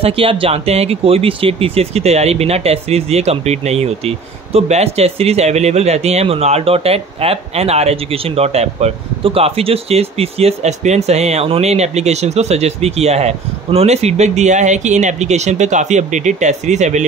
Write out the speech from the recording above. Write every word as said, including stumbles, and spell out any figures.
जैसा कि आप जानते हैं कि कोई भी स्टेट पीसीएस की तैयारी बिना टेस्ट सीरीज़ दिए कंप्लीट नहीं होती, तो best test series available रहती हैं Monal dot app and R education dot app पर। तो काफ़ी जो state PCS aspirants रहे हैं, उन्होंने इन एप्लीकेशन को सजेस्ट भी किया है। उन्होंने फीडबैक दिया है कि इन एप्लीकेशन पर काफ़ी updated test series available.